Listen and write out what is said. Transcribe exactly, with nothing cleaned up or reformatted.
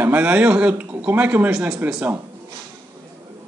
Mas aí eu, eu, como é que eu mexo na expressão?